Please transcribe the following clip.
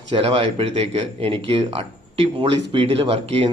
ചിലവായപ്പോഴത്തേക്ക് എനിക്ക് അടിപൊളി സ്പീഡിൽ വർക്ക് ചെയ്യുന്ന.